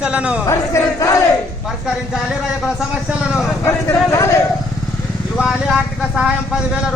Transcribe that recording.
పరిష్కరించాలి. రజకుల సమస్యలను ఇవ్వాలి. ఆర్థిక సహాయం 10,000.